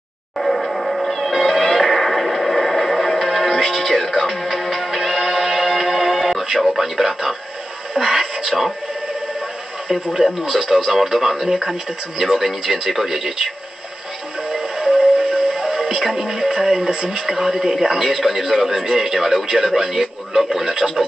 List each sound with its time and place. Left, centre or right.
0.4 s cat: centre
6.6 s radio: centre
8.0 s a sound: centre
8.5 s speech: centre
9.8 s a man's voice: centre
14.5 s music: right
16.2 s speech: centre
17.3 s a man's voice: centre